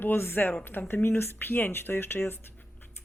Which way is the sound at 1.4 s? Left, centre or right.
Left.